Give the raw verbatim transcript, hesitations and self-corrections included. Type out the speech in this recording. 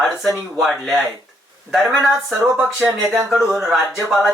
अडचणी वाढल्या आहेत. दरम्यान आज सर्वपक्षीय नेत्यांकडून राज्यपाला.